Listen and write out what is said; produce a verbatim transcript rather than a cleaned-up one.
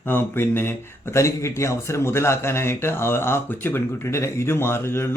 പിന്നെ തനിക്ക് കിട്ടിയ അവസരം മുതലാക്കാനായിട്ട് ആ- ആ കൊച്ചു പെൺകുട്ടിയുടെ ഇരുമാറുകളിലും.